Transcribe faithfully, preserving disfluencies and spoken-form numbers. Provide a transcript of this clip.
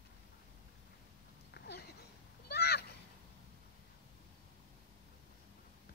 Come back!